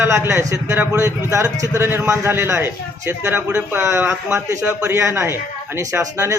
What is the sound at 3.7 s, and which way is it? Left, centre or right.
A man's voice, right.